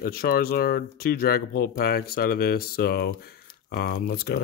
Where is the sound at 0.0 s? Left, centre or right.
Left.